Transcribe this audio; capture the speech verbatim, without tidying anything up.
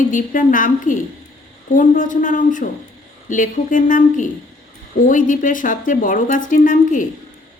দ্বীপটার নাম কি? কোন রচনার অংশ? লেখকের নাম কি? ওই দ্বীপের সবচেয়ে বড় গাছটির নাম কি?